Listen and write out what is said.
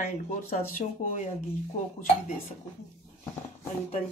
को, सरसों को या घी को कुछ भी दे सको। और ये तरीका।